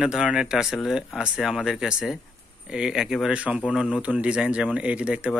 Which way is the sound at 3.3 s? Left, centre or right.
Right.